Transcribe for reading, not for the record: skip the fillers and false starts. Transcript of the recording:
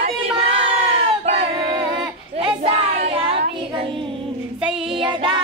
पर साया फिगन सैयदा।